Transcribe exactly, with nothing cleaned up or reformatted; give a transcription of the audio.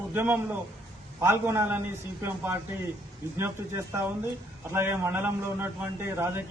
ఉద్యమంలో పాల్గొనాలని CPM party విజ్ఞప్తి చేస్తా ఉంది. అట్లాగే మండలంలో ఉన్నటువంటి రాజకీయ.